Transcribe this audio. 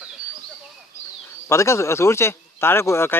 പതുക്കെ സൂക്ഷിച്ചേ, താഴെ.